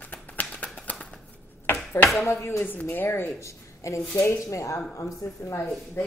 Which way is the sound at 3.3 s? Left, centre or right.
Left.